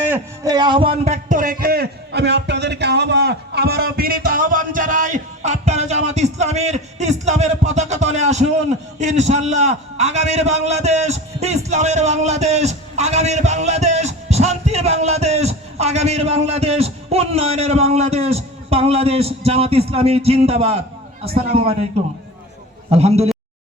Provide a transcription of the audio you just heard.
এই আহ্বান ব্যক্ত রেখে আমি আপনাদেরকে আবারও বিনীত আহ্বান জানাই, আপনারা জামাত ইসলামের পতাকা তলে আসুন। ইনশাল্লাহ আগামীর বাংলাদেশ ইসলামের বাংলাদেশ, আগামীর বাংলাদেশ শান্তির বাংলাদেশ, আগামীর বাংলাদেশ উন্নয়নের বাংলাদেশ, বাংলাদেশ জামায়াতে ইসলামী জিন্দাবাদ। আসসালামু আলাইকুম। আলহামদুলিল্লাহ।